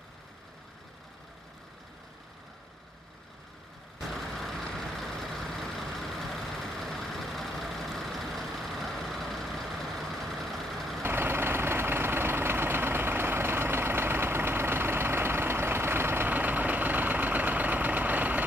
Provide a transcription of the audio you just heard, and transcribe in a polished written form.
(no speech)